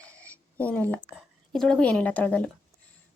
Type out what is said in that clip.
ಏನೂ ಇಲ್ಲ. ಇದ್ರೊಳಗೂ ಏನೂ ಇಲ್ಲ ತಳದಲ್ಲೂ.